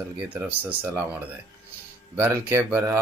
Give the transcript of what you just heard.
की तरफ से सलाम अर्ज़ है। बहरहाल।